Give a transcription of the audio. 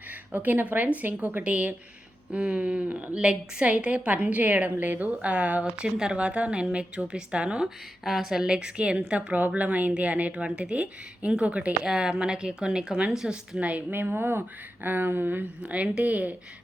ఓకేనా ఫ్రెండ్స్? ఇంకొకటి, లెగ్స్ అయితే పని చేయడం లేదు. వచ్చిన తర్వాత నేను మీకు చూపిస్తాను అసలు లెగ్స్కి ఎంత ప్రాబ్లం అయింది అనేటువంటిది. ఇంకొకటి, మనకి కొన్ని కమెంట్స్ వస్తున్నాయి. మేము ఏంటి?